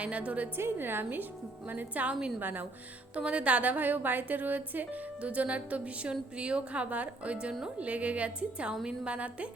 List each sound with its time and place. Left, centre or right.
0.0 s speech: right
0.5 s a woman's voice: right
3.2 s a woman's voice: right
5.2 s speech: right
6.9 s a woman's voice: right
9.1 s speech: right